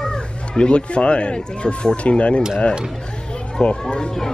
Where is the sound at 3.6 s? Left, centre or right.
Left.